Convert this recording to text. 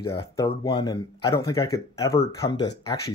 A third one, and I don't think I could ever come to actually